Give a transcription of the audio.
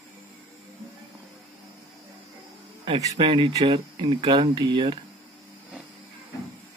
Expenditure in current year.